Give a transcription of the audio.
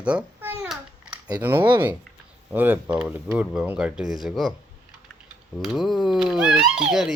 তো এটা নেবো আমি। ওরে বাবা, গুড বাবা, গাড়িটা দিয়েছে গো। ও, কি গাড়ি?